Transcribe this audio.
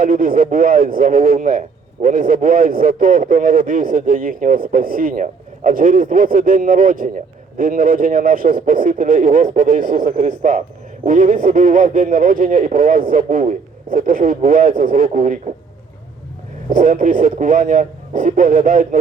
Люди забувають за головне. Вони забувають за того, хто народився для їхнього спасіння. Адже Різдво – це день народження нашого Спасителя і Господа Ісуса Христа. Уявіть собі, у вас день народження і про вас забули. Це те, що відбувається з року в рік. В центрі святкування всі поглядають на